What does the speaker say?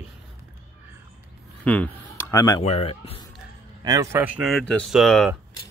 I might wear it. Air freshener, this.